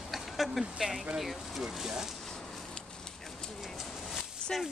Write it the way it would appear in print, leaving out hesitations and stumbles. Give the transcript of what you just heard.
Thank you. Do a guess. So.